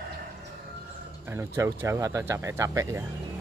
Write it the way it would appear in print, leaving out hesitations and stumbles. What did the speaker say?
jauh-jauh atau capek-capek ya.